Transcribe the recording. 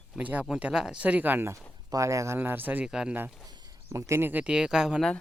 म्हणजे आपण त्याला सरी काढणार, पाळ्या घालणार, सरी काढणार. मग त्याने ते काय होणार?